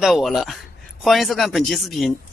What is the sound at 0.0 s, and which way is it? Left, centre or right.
Speech, centre.